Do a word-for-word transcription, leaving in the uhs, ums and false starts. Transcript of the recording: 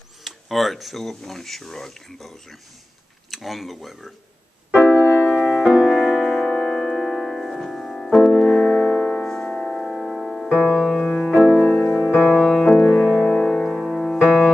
All right, Philip von Sherrod, composer, on the Weber.